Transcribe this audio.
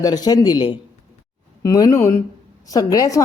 दर्शन दिले. म्हणून सगळ्या.